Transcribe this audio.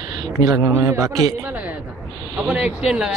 Inilah namanya baki.